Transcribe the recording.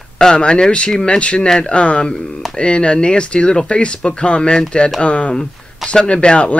I know she mentioned that in a nasty little Facebook comment that something about